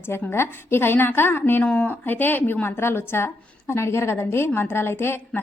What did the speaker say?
ప్రత్యేకంగా. ఇక అయినాక నేను అయితే మీకు మంత్రాలు వచ్చా అని అడిగారు కదండి. మంత్రాలు అయితే